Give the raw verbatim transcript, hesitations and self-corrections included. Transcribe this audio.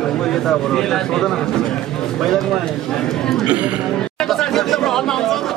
यता।